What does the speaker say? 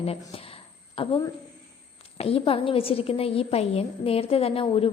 അപ്പം ഈ പറഞ്ഞു വെച്ചിരിക്കുന്ന ഈ പയ്യൻ നേരത്തെ തന്നെ ഒരു